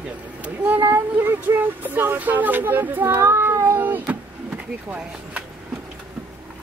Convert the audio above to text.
And I need to drink something. I'm gonna die. Be quiet.